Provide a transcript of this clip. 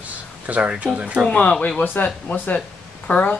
Because I already chose N. Tropy. Puma. Wait, what's that? What's that? Purah?